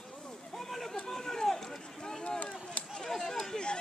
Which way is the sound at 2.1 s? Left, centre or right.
Centre.